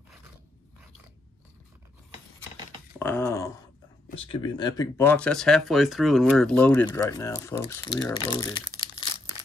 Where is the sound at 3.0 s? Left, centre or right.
Centre.